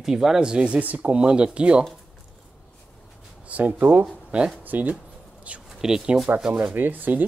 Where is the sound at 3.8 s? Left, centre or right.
Right.